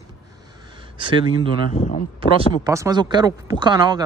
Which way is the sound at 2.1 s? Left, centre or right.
Centre.